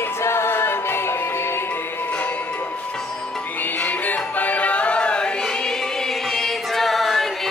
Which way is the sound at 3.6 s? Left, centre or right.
Left.